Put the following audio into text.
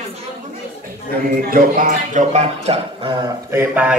យើងយកបាតចាក់ផ្ទេបាយ។